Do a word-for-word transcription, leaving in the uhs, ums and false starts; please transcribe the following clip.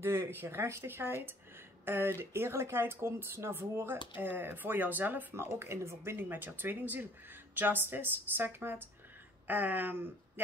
De gerechtigheid, uh, de eerlijkheid komt naar voren uh, voor jouzelf, maar ook in de verbinding met jouw tweelingziel. Justice, Sekhmet. Um, ja.